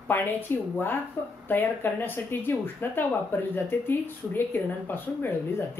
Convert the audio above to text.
पाण्याची वाफ तयार करण्यासाठी जी उष्णता वापरली जाते ती सूर्यकिरणांपासून मिळवली जाते.